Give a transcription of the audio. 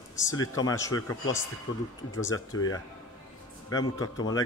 Szili Tamás vagyok, a Plastic Product ügyvezetője. Bemutatom a